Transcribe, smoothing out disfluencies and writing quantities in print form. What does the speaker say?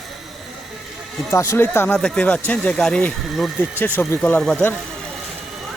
কিন্তু আসলেই তা না, দেখতে পাচ্ছেন যে গাড়ি লোড দিচ্ছে সবজি কলার বাজার।